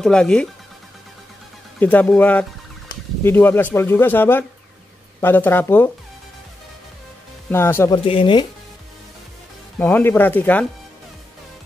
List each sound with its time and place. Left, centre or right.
0.0 s speech: centre
1.8 s speech: centre
7.5 s speech: centre
9.8 s speech: centre